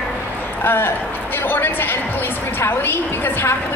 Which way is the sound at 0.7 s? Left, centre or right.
Left.